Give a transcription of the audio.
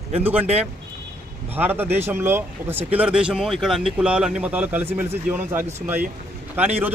ఎందుకంటే భారతదేశంలో ఒక సెక్యులర్ దేశము, ఇక్కడ అన్ని కులాలు అన్ని మతాలు కలిసిమెలిసి జీవనం సాగిస్తున్నాయి. కానీ ఈరోజు